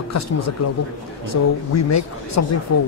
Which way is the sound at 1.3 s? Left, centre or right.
Left.